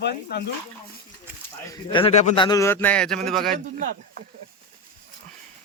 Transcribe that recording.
तांदूळ. त्यासाठी आपण तांदूळ धुवत नाही. याच्यामध्ये बघा. धुणार.